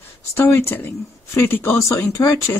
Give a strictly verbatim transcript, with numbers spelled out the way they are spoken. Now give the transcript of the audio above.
Storytelling. Friedrich also encourages